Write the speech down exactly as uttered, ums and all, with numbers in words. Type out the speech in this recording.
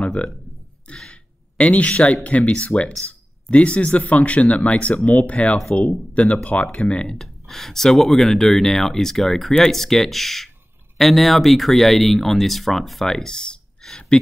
Of it. Any shape can be swept. This is the function that makes it more powerful than the pipe command. So what we're gonna do now is go create sketch and now be creating on this front face.